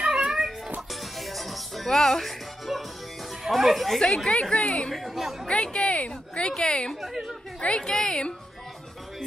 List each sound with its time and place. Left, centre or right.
0.0 s music: right
1.2 s music: centre
3.4 s speech: centre
4.3 s a woman's voice: left
4.9 s speech: centre
5.5 s a sound: left
6.6 s a woman's voice: left
7.9 s speech: centre